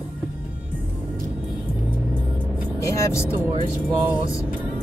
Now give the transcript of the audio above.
They have stores, walls.